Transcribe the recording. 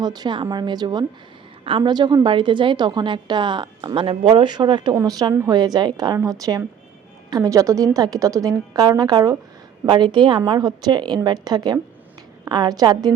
হচ্ছে আমার মেজো বোন। আমরা যখন বাড়িতে যাই তখন একটা মানে বড় সড়ো একটা অনুষ্ঠান হয়ে যায়, কারণ হচ্ছে আমি যতদিন থাকি ততদিন কারো না কারো বাড়িতেই আমার হচ্ছে ইনভাইট থাকে। আর 4 দিন।